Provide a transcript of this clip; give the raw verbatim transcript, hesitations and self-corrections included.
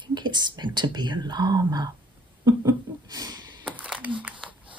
I think it's meant to be a llama.